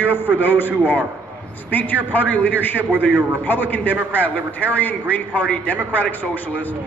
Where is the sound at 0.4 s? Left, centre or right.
Left.